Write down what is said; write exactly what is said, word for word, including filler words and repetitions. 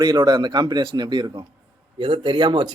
பொரியலோட அந்த காம்பினேஷன் எப்படி இருக்கும்? ஏதோ தெரியாம வச்சு.